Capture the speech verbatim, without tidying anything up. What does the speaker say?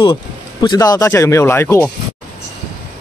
不知道大家有没有来过？